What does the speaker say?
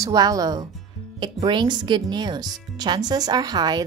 Swallow. It brings good news. Chances are high.